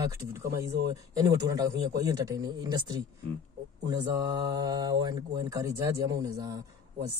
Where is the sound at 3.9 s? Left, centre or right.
Centre.